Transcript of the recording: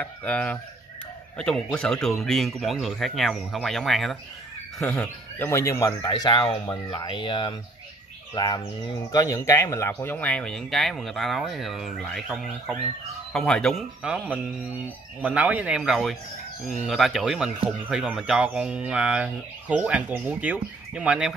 Nói chung một cái sở trường riêng của mỗi người khác nhau, mình không ai giống ai hết đó. Giống như mình, tại sao mình lại làm có những cái mình làm không giống ai, mà những cái mà người ta nói lại không hề đúng đó. Mình nói với anh em rồi, người ta chửi mình khùng khi mà mình cho con thú ăn con cuốn chiếu, nhưng mà anh em.